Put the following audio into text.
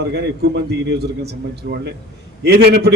కానీ ఎక్కువ మంది ఈ నియోజకవర్గానికి సంబంధించిన వాళ్ళే. ఏదైనప్పటికీ.